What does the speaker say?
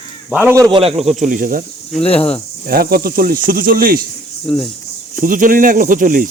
ভালো করে বল, 1,40,000। 40,000। হ্যাঁ, কত? 40? শুধু 40? শুধু 40 না 1,40,000?